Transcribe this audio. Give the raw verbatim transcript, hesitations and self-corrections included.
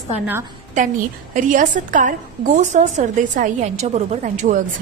असताना त्यांनी रियासतकार गो स सरदेसाई यांच्याबरोबर त्यांची ओळख झाली.